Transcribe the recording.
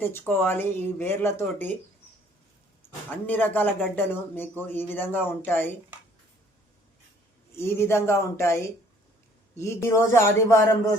తెచ్చుకోవాలి. ఈ వేర్లతోటి అన్ని రకాల గడ్డలు మీకు ఈ విధంగా ఉంటాయి, ఈ విధంగా ఉంటాయి. ఈ రోజు ఆదివారం రోజు.